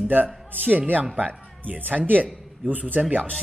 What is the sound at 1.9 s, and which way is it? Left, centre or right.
Speech, centre.